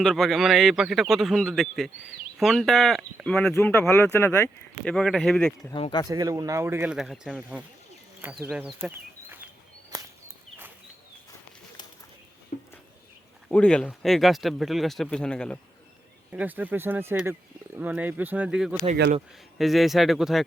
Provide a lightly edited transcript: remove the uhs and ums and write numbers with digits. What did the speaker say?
সুন্দর পাখি, মানে এই পাখিটা কত সুন্দর দেখতে। ফোনটা মানে জুমটা ভালো হচ্ছে না, তাই এই পাখিটা হেভি দেখতে। আমার কাছে গেলে না উড়ে গেলে দেখাচ্ছি আমি, থামো কাছে যাই ফার্স্টে। উড়ে গেল এই গাছটা, বেটল গাছটার পেছনে গেল। এই গাছটার পেছনে সাইডে, মানে এই পেছনের দিকে কোথায় গেল, এই যে এই সাইডে কোথায়।